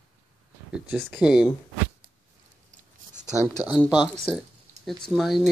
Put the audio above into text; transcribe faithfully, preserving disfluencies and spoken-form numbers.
It just came. It's time to unbox it. It's my new.